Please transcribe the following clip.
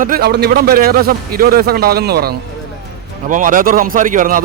എന്നിട്ട് അവിടെ നിന്ന് ഇവിടം വരെ ഏകദേശം 20 വയസ്സൊക്കെ ഉണ്ടാകുമെന്ന് പറയുന്നു. അപ്പം അദ്ദേഹത്തോട് സംസാരിക്കുമായിരുന്നു.